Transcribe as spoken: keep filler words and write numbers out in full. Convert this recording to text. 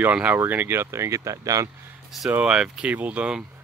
On how we're gonna get up there and get that down. So I've cabled them.